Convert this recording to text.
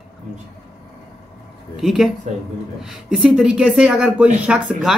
ठीक है। इसी तरीके से अगर कोई शख्स घर।